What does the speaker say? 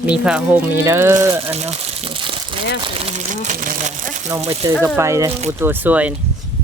มีผ้าห่มมีเด้ออันเนาะ แล้ว น้องใบเตยก็ไปเลยผู้ตัวช่วยนี่